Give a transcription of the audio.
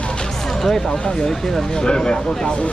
所以岛上有一些人没有跟我打过招呼。